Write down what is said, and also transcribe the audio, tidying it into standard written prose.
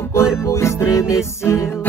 Corpo estremeceu.